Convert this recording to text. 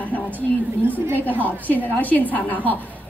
基于民那个哈，现在然后现场了哈。